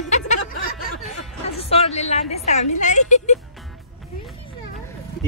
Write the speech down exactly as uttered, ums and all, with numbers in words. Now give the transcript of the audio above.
आज सरले लाँदैछ हामीलाई।